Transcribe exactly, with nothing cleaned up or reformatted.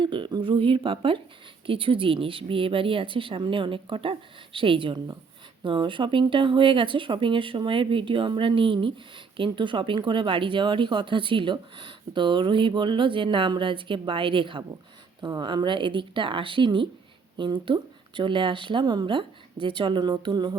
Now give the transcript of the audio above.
রুহির পাপার কিছু জিনিস, বিয়েবাড়ি আছে সামনে অনেক কটা, সেই জন্য। তো শপিংটা হয়ে গেছে। শপিংয়ের সময়ের ভিডিও আমরা নিইনি, কিন্তু শপিং করে বাড়ি যাওয়ারই কথা ছিল। তো রুহি বলল যে না, আমরা আজকে বাইরে খাবো। তো আমরা এদিকটা আসিনি, কিন্তু চলে আসলাম আমরা যে চলো নতুন।